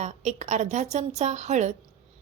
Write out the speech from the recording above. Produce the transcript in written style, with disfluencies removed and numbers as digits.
एक अर्धा चमचा हळद.